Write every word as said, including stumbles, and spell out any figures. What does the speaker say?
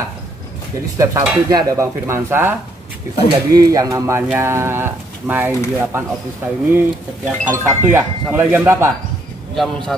Jadi setiap Sabtunya ada Bang Firmansyah. Kita jadi yang namanya main di lapangan Otista ini setiap hari Sabtu ya. Mulai jam berapa? Jam.